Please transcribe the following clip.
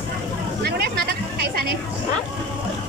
Anune wis mateng kaisane. Hah?